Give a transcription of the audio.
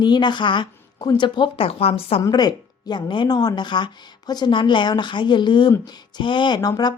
นี้นะคะ คุณจะพบแต่ความสำเร็จอย่างแน่นอนนะคะ เพราะฉะนั้นแล้วนะคะ อย่าลืมแชร์น้อมรับ